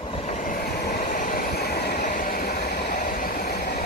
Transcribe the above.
(no speech)